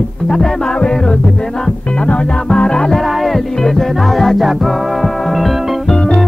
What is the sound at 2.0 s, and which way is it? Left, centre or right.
Music, left.